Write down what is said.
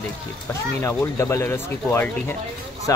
देखिए पश्मीना वूल डबल अरस की क्वालिटी है।